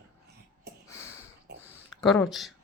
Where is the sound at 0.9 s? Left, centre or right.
Centre.